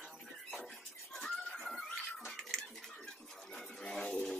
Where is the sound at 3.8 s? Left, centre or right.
Centre.